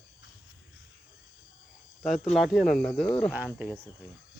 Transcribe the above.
তাই তো লাঠি আনার না ধর। আনতে গেছে তুই।